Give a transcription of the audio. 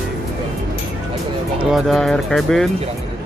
Itu ada air cabin.